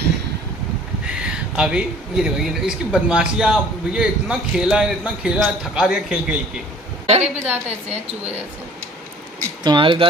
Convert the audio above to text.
अभी ये देखो, ये इसकी बदमाशियाँ भैया, इतना खेला है, इतना खेला है, थका दिया खेल खेल के। मेरे भी दांत ऐसे हैं चूहे जैसे। तुम्हारे दांत।